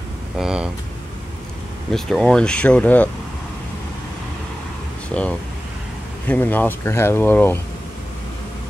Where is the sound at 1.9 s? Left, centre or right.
Centre.